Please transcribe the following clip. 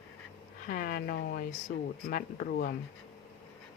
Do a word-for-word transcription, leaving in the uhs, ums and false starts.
ฮานอยสูตรมัดรวม